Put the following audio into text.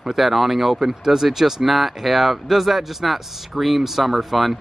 With that awning open, does it just not have, does that just not scream summer fun?